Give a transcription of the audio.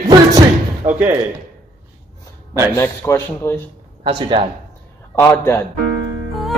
Richie! Okay. All right, next question, please. How's your dad? Dead.